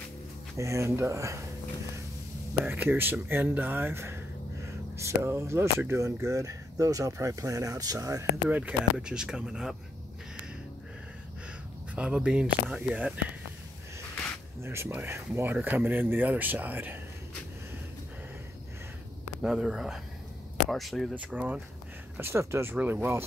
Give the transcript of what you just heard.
And back here some endive. So those are doing good. Those I'll probably plant outside. The red cabbage is coming up. Fava beans, not yet. And there's my water coming in the other side. Another parsley that's growing. That stuff does really well.